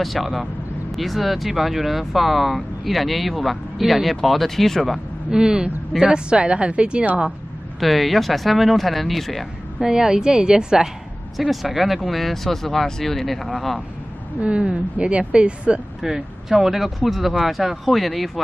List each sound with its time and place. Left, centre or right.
0.0 s speech: centre
5.3 s a woman's voice: centre
7.8 s speech: centre
9.8 s a woman's voice: centre
11.3 s speech: centre
14.4 s speech: right
16.0 s a woman's voice: centre